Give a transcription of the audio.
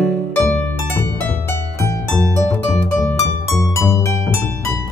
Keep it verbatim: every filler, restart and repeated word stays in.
(no speech)